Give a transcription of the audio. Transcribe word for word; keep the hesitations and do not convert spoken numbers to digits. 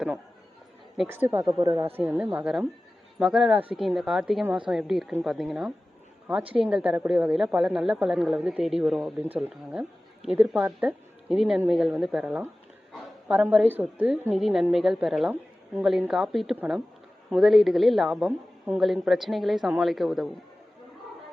Next பார்க்க போகிற ராசி வந்து மகரம். மகர ராசிக்கு இந்த கார்த்திகை மாதம் எப்படி இருக்குன்னு பார்த்தீங்கன்னா, ஆச்சரியங்கள் தரக்கூடிய வகையில் பல நல்ல பலன்களை வந்து தேடி வரும் அப்படின்னு சொல்கிறாங்க. எதிர்பார்த்த நிதி நன்மைகள் வந்து பெறலாம். பரம்பரை சொத்து நிதி நன்மைகள் பெறலாம். உங்களின் காப்பீட்டு பணம், முதலீடுகளில் லாபம் உங்களின் பிரச்சனைகளை சமாளிக்க உதவும்.